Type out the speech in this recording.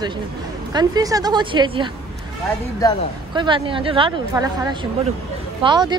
ཀོན་ཕིའུ་སི་ད་ཧོ་བྱས་ཀྱི་ཡ། कोई बात नहीं, ང་ཚོ་ར་རུ་ཕ་ལ་ཁ་ལ་ཞིམ་པོ་རུ། བའོ་དེ།